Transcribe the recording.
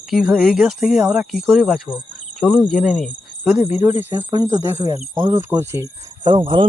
এই গ্যাস থেকে আমরা কী করে বাঁচব, চলুন জেনে নিই। যদি ভিডিওটি শেষ পর্যন্ত দেখবেন অনুরোধ করছি এবং ভালো।